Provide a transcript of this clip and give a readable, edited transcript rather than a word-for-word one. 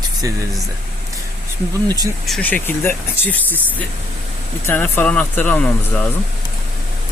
Çift. Şimdi bunun için şu şekilde çift sisli bir tane far anahtarı almamız lazım.